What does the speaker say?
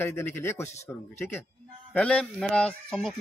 देने के लिए कोशिश करूंगी, ठीक है। पहले मेरा सम्मुख।